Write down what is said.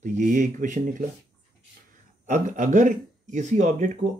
तो ये इक्वेशन निकला। अगर इसी ऑब्जेक्ट को